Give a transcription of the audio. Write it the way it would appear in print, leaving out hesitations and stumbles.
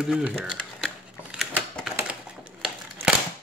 Do here.